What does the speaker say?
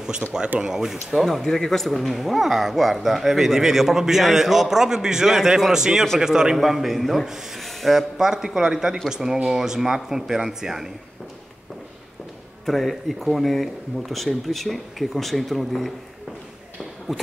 Questo qua è quello nuovo, giusto? No, direi che questo è quello nuovo. Ah, guarda, vedi, ho proprio bisogno del telefono senior perché sto rimbambendo. Particolarità di questo nuovo smartphone per anziani. Tre icone molto semplici che consentono di